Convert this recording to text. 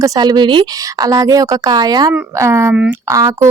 సలివిడి, అలాగే ఒక కాయ, ఆకు.